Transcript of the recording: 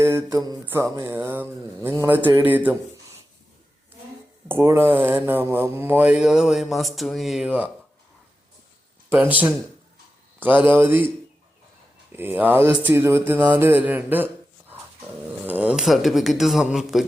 എത്തും സമയം നിങ്ങളെ തേടിയെത്തും. കൂടെ വൈകാതെ പോയി മസ്റ്ററിങ് ചെയ്യുക. പെൻഷൻ കാലാവധി ആഗസ്റ്റ് 24 വരെയുണ്ട്. സർട്ടിഫിക്കറ്റ് സമർപ്പിക്കുക.